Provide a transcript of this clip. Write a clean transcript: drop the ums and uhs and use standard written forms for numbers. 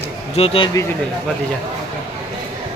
જો તો જ બીજું લે, વધી જાય.